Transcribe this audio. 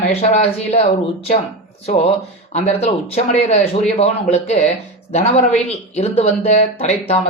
மேஷராசியில் அவர் உச்சம். ஸோ அந்த இடத்துல உச்சமடைகிற சூரிய பகவான் உங்களுக்கு தனவரவில் இருந்து வந்த தடை.